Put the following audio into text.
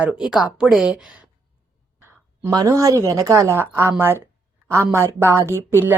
ఇక అప్పుడే మనోహరి వెనకాల అమర్, బాగి పిల్లలు.